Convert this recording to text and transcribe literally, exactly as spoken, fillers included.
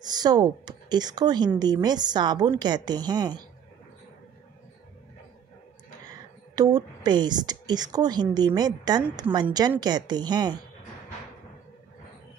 Soap, इसको हिंदी में साबुन कहते हैं। टूथपेस्ट, इसको हिंदी में दंत मंजन कहते हैं।